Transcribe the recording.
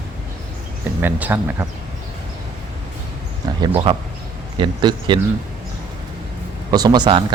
เป็นแมนชั่นนะครับ เห็นบ่ครับ เห็นตึกเห็น ผสมผสาน